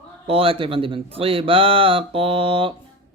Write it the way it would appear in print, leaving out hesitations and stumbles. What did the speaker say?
ক এক টান দিবেন, তিবাক।